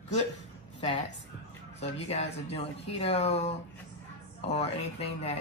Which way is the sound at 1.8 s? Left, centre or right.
Centre.